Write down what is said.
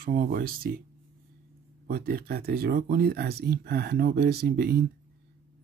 شما بایستی با دقت اجرا کنید. از این پهنا برسیم به این.